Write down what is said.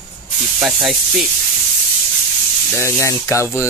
Kipas high speed dengan cover.